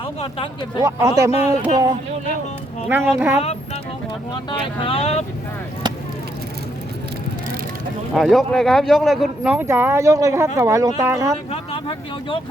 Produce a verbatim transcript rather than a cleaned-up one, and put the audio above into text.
เอาก่อนตังค์เก็บ ว่าเอาแต่มือคอ เร็วๆ นั่งลงครับ นั่งลงขอพรได้ครับ อ่ายกเลยครับ ยกเลยคุณน้องจ๋ายกเลยครับถวายหลวงตาครับ ครับน้ำพักเดียวยก.